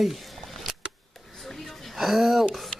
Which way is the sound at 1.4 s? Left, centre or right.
Centre.